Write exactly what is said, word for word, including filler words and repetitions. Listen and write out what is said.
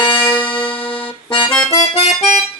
(no speech)